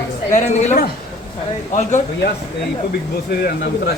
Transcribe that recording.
വേറെ എന്തെങ്കിലും? All good. Riyas, ഇപ്പൊ ബിഗ് ബോസ് രണ്ടാമത്തെ.